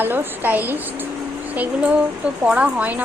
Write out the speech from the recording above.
ভালো স্টাইলিশ, সেগুলো তো পরা হয় না।